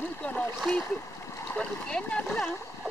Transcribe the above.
Muy conocido. Cuando quieren hablar.